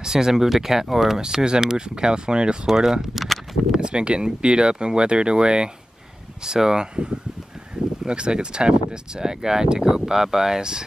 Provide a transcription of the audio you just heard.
As soon as I moved to as soon as I moved from California to Florida, it's been getting beat up and weathered away. So looks like it's time for this guy to go bye-byes.